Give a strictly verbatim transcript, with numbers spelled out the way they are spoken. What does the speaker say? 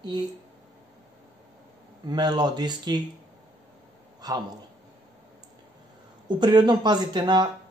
I melodijski h-mol. U prirodnom pazite na